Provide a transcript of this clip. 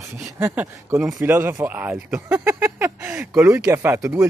Con un filosofo alto. Colui che ha fatto due